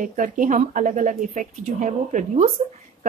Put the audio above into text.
करके हम अलग अलग इफेक्ट जो है वो प्रोड्यूस।